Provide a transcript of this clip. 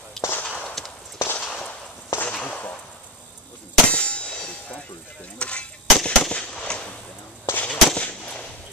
It wasn't his fault. Wasn't his fault, but his bumper is damaged. He's down.